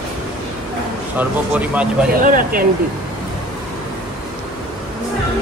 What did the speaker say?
সর্বোপরি মাছ ভাজা। ক্যান্ডি।